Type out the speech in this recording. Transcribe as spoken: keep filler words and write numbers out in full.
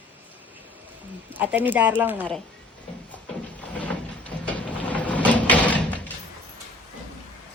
आता मी दार लावणार आहे.